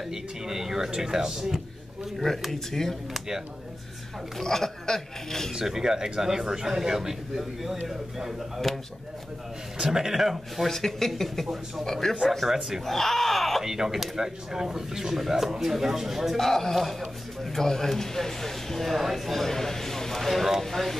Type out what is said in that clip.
18 and you're at 2,000. You're at 18? Yeah. So if you got Exxon Universe, you can kill me. Boom. Tomato. 14. You're Sakuretsu. And you don't get the effect because it wasn't destroyed by battle. Go ahead. Draw.